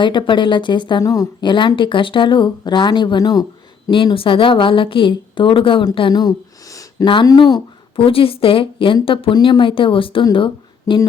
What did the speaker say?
బయటపడేలా చేస్తాను. ఎలాంటి కష్టాలు రానివ్వను. నేను సదా వాళ్ళకి తోడుగా ఉంటాను. నన్ను పూజిస్తే ఎంత పుణ్యమైతే వస్తుందో నిన్ను.